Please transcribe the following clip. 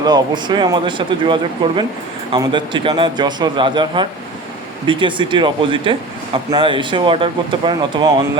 অবশ্যই আমাদের সাথে যোগাযোগ করবেন। আমাদের ঠিকানা যশোর রাজারহাট, বিকে সিটির অপোজিটে। আপনারা এসেও অর্ডার করতে পারেন অথবা অনলাইন।